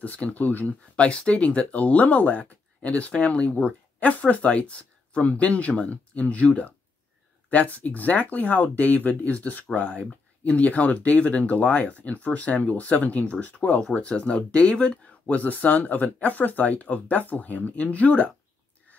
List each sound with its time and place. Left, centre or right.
0.0 s speech: left